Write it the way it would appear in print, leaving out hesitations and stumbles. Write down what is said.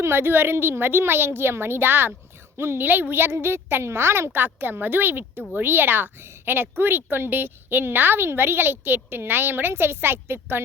மது அருந்தி மதிமயங்கிய மனிதா, உன் நிலை உயர்ந்து தன் மானம் காக்க மதுவை விட்டு ஒழியடா என கூறிக்கொண்டு என் நாவின் வரிகளை கேட்டு நயமுடன் செவிசாய்த்து.